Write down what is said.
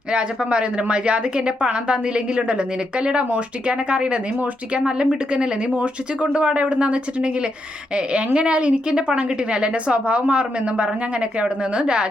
രാജപ്പൻ പറയുന്നുണ്ട്, മര്യാദയ്ക്ക് എന്റെ പണം തന്നില്ലെങ്കിലുണ്ടല്ലോ നിനക്കല്ലേടാ മോഷ്ടിക്കാനൊക്കെ അറിയണേ, നീ മോഷ്ടിക്കാൻ നല്ല മിടുക്കനല്ലേ, നീ മോഷ്ടിച്ച് കൊണ്ടുപോടാ എവിടുന്നാന്ന് വെച്ചിട്ടുണ്ടെങ്കിൽ എങ്ങനെയായാലും എനിക്കെന്റെ പണം കിട്ടിയില്ല, എന്റെ സ്വഭാവം മാറുമെന്നും പറഞ്ഞ് അങ്ങനെയൊക്കെ അവിടെ നിന്ന്.